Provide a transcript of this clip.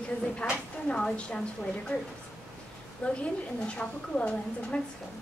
Because they passed their knowledge down to later groups. Located in the tropical lowlands of Mexico,